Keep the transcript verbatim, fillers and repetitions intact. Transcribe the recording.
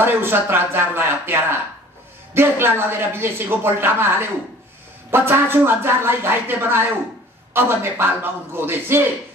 गर्यौ सत्र हजारलाई हत्यारा, देशलाई लगेर विदेशीको पल्टामा हाल्यौ, पचासौँ हजारलाई घाइते बनायौ। अब नेपालमा उनको उद्देश्य।